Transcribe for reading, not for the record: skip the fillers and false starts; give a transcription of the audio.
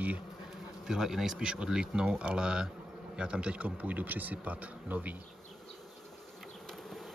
Tyhle i nejspíš odlítnou, ale já tam teďkom půjdu přisypat nový.